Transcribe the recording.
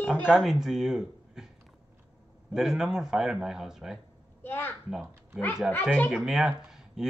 I'm coming to you. There is no more fire in my house, right? Yeah. No. Good job. Thank you, Mia.